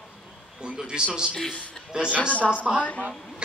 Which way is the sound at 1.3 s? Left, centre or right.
Centre.